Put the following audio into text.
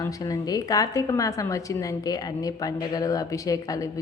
అండి. కార్తీక మాసం వచ్చిందంటే అన్ని పండుగలు, అభిషేకాలు.